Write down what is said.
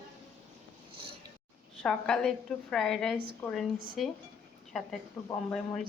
সকালে একটু fried rice করে নিছি, সাথে একটু বোম্বাই মরিচ।